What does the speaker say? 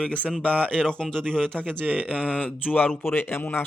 গেছেন বা এরকম যদি হয়ে থাকে যে জুয়ার উপরে এমন।